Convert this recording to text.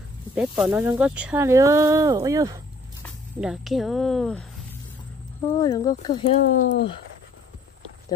Bé bỏ nó trong có cha liền ôi yo đã kêu ô trong có cơ.